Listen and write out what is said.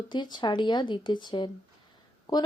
ছাড়িয়া দিতেছেন।